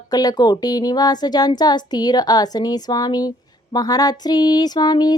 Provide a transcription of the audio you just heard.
अक्कलकोटी निवास ज्यांचा स्थिर आसनी स्वामी. महाराज श्री स्वामी.